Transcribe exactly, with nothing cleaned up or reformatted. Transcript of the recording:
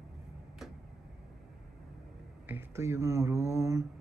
Ito yung room.